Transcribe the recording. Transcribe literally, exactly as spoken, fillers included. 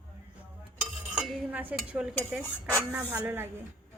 ইলিশ মাছের ঝোল খেতে কার না ভালো লাগে।